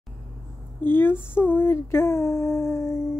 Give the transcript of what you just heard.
You saw it, guys.